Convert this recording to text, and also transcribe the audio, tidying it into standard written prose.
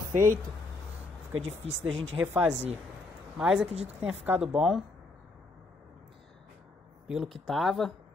Feito, fica difícil da gente refazer. Mas acredito que tenha ficado bom pelo que tava.